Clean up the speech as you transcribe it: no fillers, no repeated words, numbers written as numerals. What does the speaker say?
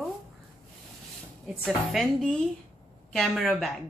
It's a Fendi camera bag.